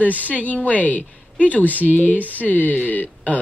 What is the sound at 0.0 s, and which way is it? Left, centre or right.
A woman's voice, left.